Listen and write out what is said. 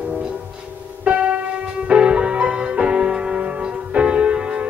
(no speech)